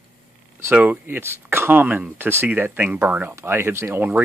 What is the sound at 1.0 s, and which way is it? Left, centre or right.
Speech, right.